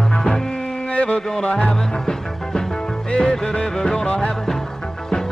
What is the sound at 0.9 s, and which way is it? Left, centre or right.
Music, left.